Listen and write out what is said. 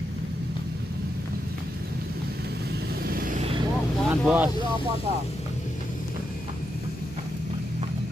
Aman, bos.